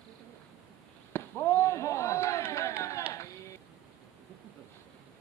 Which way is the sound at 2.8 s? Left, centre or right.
Left.